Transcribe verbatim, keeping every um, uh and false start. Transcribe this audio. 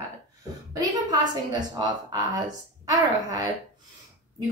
But even passing this off as Arrowhead, you